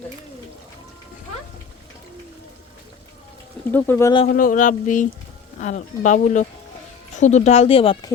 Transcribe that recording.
দুপুরবেলা হলো রাব্বি আর বাবুলো শুধু ডাল দিয়ে ভাত।